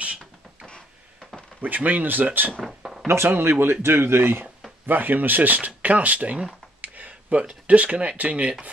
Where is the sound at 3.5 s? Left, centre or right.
Right.